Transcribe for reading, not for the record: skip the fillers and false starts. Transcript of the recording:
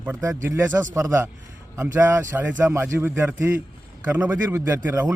पडतात. जिल्ह्याच्या स्पर्धा आमच्या शाळेचा माजी विद्यार्थी, कर्णबधीर विद्यार्थी राहुल.